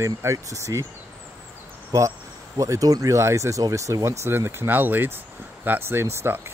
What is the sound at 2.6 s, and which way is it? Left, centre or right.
Speech, right.